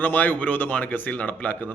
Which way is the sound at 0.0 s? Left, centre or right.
Left.